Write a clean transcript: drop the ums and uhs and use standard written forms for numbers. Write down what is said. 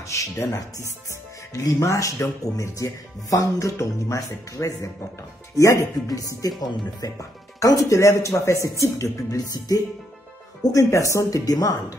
D'un artiste, l'image d'un comédien, vendre ton image, c'est très important. Il y a des publicités qu'on ne fait pas. Quand tu te lèves, tu vas faire ce type de publicité où une personne te demande.